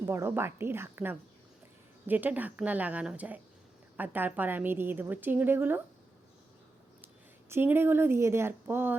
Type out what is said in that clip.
বড় বাটি ঢাকনা, যেটা ঢাকনা লাগানো যায়। আর তারপর আমি দিয়ে দেবো চিংড়িগুলো। চিংড়িগুলো দিয়ে দেওয়ার পর।